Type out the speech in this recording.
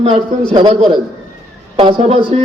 আসছেন, সেবা করেন। পাশাপাশি।